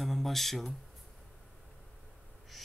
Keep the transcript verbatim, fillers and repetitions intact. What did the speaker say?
Hemen başlayalım.